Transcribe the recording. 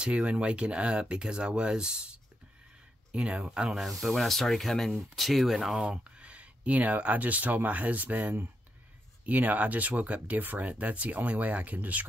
To and waking up, because I was, you know, I don't know. But when I started coming to and all, you know, I just told my husband, you know, I just woke up different. That's the only way I can describe.